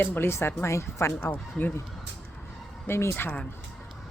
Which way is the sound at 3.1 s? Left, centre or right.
Left.